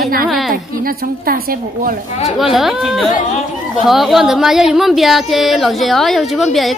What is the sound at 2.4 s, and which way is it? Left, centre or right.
Speech, centre.